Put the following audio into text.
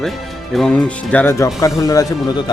এবং যারা job card holder আছে মূলত।